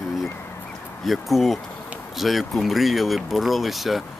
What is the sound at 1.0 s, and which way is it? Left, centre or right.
Speech, centre.